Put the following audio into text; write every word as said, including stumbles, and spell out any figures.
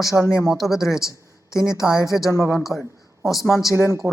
সাল নিয়ে মতভেদ রয়েছে। তিনি তায়েফে জন্মগ্রহণ করেন। ওসমান ছিলেন।